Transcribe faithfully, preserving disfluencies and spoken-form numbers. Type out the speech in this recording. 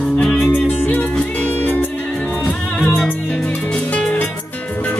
I guess you think that I'll be.